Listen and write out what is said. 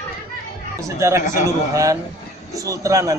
Secara keseluruhan, Sultra.